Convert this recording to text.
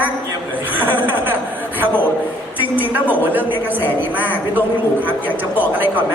เงียบเลย ครับผมจริงๆต้องบอกว่าเรื่องนี้กระแสดีมากพี่โต้งพี่หมูครับ อยากจะบอกอะไรก่อนไหม